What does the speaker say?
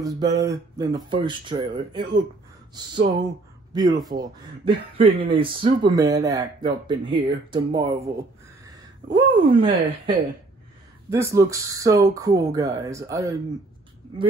Was better than the first trailer. It looked so beautiful. They're bringing a Superman act up in here to Marvel. Woo, man. This looks so cool, guys. I'm